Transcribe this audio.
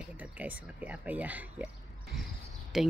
Kita guys seperti apa ya. Ya.